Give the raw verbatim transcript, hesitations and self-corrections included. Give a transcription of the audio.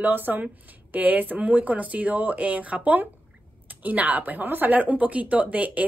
Blossom, que es muy conocido en Japón. Y nada, pues vamos a hablar un poquito de